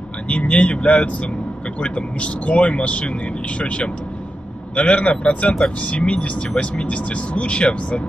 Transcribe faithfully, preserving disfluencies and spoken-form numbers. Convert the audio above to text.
Они не являются какой-то мужской машиной или еще чем-то. Наверное, процентах в семидесяти-восьмидесяти случаев за